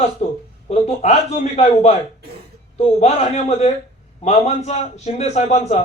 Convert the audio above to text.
असतो, परंतु आज जो मी काय उभा आहे तो उभा राहण्यामध्ये मामांचा, शिंदे साहेबांचा.